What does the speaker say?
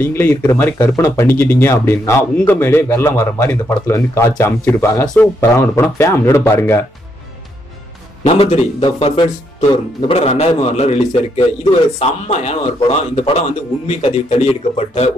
நீங்களே இருக்கிற மாதிரி கற்பனை பண்ணிக்கிட்டீங்க அப்படின்னா உங்க மேலே வெள்ளம் வர மாதிரி இந்த படத்துல வந்து காட்சி அமைச்சிருப்பாங்க. சூப்பரான ஒரு படம், ஃபேமிலியோட பாருங்க. Number 3 the perfect storm. இந்த படம் 2006 ரிலீஸ் ஆயிருக்கு. இது ஒரு செம்மையான ஒரு படம். இந்த படம் வந்து உண்மை கதை தள்ளி எடுக்கப்பட்ட